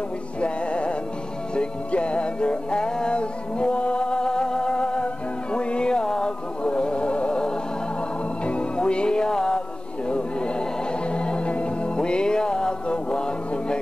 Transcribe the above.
We stand together as one. We are the world. We are the children. We are the ones who make.